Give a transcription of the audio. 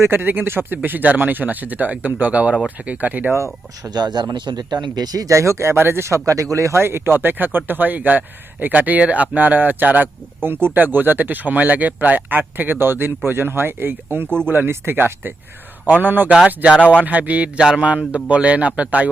এই কাঠিটা কিন্তু সবচেয়ে বেশি জার্মানেশন আসে, যেটা একদম ডগা বরাবর থাকে। এই কাঠিটা জার্মানেশন রেটটা অনেক বেশি। যাই হোক, এবারে যে সব কাঠিগুলোই হয়, একটু অপেক্ষা করতে হয়। এই কাঠির আপনার চারা অঙ্কুরটা গোজাতে একটু সময় লাগে, প্রায় 8 থেকে 10 দিন প্রয়োজন হয় এই অঙ্কুরগুলো নিচ থেকে আসতে। অন্যান্য গাছ যারা ওয়ান হাইব্রিড জার্মান বলেন, আপনার।